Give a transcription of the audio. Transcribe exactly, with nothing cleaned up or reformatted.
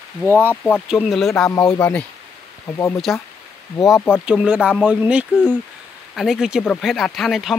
វល្លិព័ទ្ធជុំនៅលើដើមម៉ួយបាទនេះបងប្អូនមើលចុះវល្លិព័ទ្ធជុំលើដើមម៉ួយនេះគឺអានេះគឺជាប្រភេទអដ្ឋាននៃធម្ម។